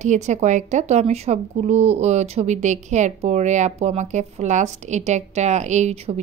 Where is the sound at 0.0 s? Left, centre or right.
Right.